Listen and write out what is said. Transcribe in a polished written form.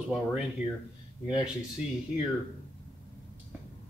While we're in here, you can actually see here.